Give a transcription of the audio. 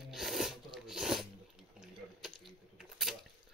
トラブルが原因だというふうに見られているということですが。